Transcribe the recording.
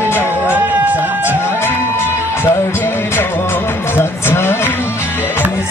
जान्छ।